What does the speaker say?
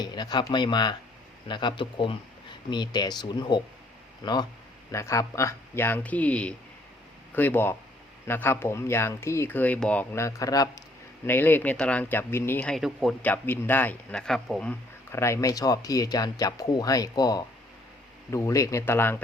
นะครับไม่มานะครับทุกคนมีแต่ 06 เนาะนะครับอ่ะอย่างที่ เคยบอกนะครับผมอย่างที่เคยบอกนะครับ ในเลขในตารางจับวินนี้ให้ทุกคนจับวินได้นะครับผมใครไม่ชอบที่อาจารย์จับคู่ให้ก็ ดูเลขในตาราง